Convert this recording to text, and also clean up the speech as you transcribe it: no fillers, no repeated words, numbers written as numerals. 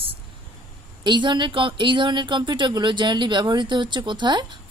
এই ধরনের কম্পিউটারগুলো জেনারেলি ব্যবহৃত হচ্ছে কোথায়?